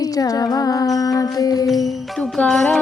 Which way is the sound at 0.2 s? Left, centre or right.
Left.